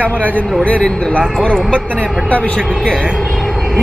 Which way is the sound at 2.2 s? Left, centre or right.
Left.